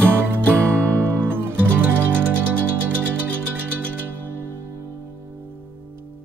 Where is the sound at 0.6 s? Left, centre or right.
Right.